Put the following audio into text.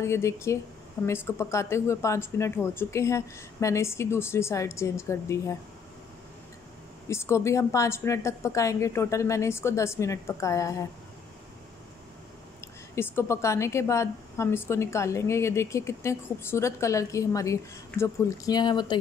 ये देखिए, हमें इसको पकाते हुए 5 मिनट हो चुके हैं। मैंने इसकी दूसरी साइड चेंज कर दी है। इसको भी हम 5 मिनट तक पकाएंगे। टोटल मैंने इसको 10 मिनट पकाया है। इसको पकाने के बाद हम इसको निकालेंगे। ये देखिए कितने खूबसूरत कलर की हमारी जो फुल्कियाँ हैं वो तैयार।